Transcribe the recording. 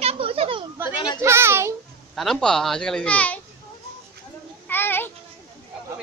Apa macam tu? Hai. Tak nampak. Ha, cakap lagi sekali. Hai. Hai.